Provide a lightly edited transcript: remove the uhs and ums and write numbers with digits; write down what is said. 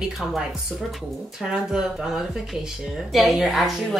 Become like super cool. Turn on the bell notification. Then you're actually